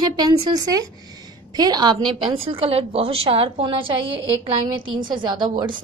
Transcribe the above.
है पेंसिल से। फिर आपने पेंसिल का लेड बहुत शार्प होना चाहिए, एक लाइन में 3 से ज़्यादा वर्ड्स।